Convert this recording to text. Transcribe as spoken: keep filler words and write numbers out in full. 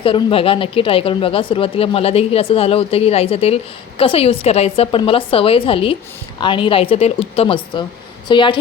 करून बघा, नक्की ट्राय करून बघा. सुरुवातीला मला देखील असं झालं होतं की राईचं तेल कसं यूज करायचं, पण मला सवय झाली आणि राईचं तेल उत्तम असतं. सो या.